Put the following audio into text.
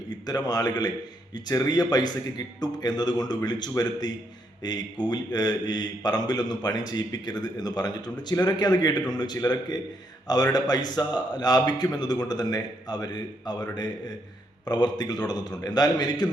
ഇത്തരം ആളുകളെ ഈ ചെറിയ പൈസയ്ക്ക് കിട്ടും എന്നതുകൊണ്ട് വിളിച്ചു വരുത്തി ഈ പറമ്പിലൊന്നും പണി ചെയ്യിപ്പിക്കരുത് എന്ന് പറഞ്ഞിട്ടുണ്ട്. ചിലരൊക്കെ അത് കേട്ടിട്ടുണ്ട്. ചിലരൊക്കെ അവരുടെ പൈസ ലാഭിക്കുമെന്നതുകൊണ്ട് തന്നെ അവർ അവരുടെ പ്രവർത്തികൾ തുടർന്നിട്ടുണ്ട്. എന്തായാലും എനിക്ക്